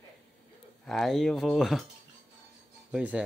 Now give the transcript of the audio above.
Aí eu vou... Pois é.